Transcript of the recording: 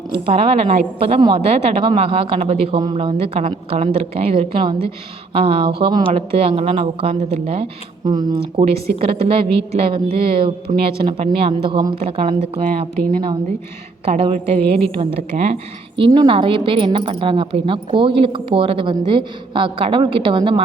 பரவாயில்ல, நான் இப்போ தான் மொதல் தடவை மகா கணபதி ஹோமமில் வந்து கலந்துருக்கேன். இது வரைக்கும் நான் வந்து ஹோமம் வளர்த்து அங்கெல்லாம் நான் உட்காந்ததில்ல. கூடிய சீக்கிரத்தில் வீட்டில் வந்து புண்ணியார்ச்சனை பண்ணி அந்த ஹோமத்தில் கலந்துக்குவேன் அப்படின்னு நான் வந்து கடவுள்கிட்ட வேண்டிகிட்டு வந்திருக்கேன். இன்னும் நிறைய பேர் என்ன பண்ணுறாங்க அப்படின்னா, கோயிலுக்கு போகிறது வந்து கடவுள்கிட்ட வந்து.